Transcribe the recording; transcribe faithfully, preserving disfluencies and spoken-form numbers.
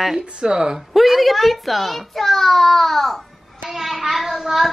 Pizza. Where are you gonna get pizza? Pizza. And I have a love.